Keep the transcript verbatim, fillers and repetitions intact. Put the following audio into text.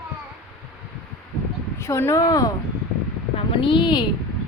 শোনো মামুনি।